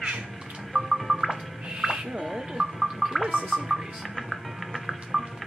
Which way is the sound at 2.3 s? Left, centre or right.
Centre.